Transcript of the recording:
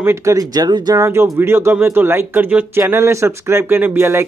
Comment કરી જરૂર જણાવજો. વિડીયો ગમે તો લાઇક કરજો, ચેનલને સબસ્ક્રાઇબ કરીને બે લાઇક.